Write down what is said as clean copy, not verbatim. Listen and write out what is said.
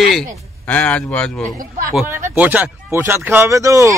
হ্যাঁ আসবো আসবো। প্রসাদ খাওয়াবে তো?